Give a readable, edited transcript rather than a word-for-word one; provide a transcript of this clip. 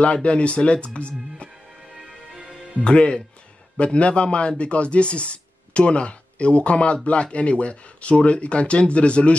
Black, then you select gray, but never mind, because this is toner, it will come out black anyway. So you can change the resolution.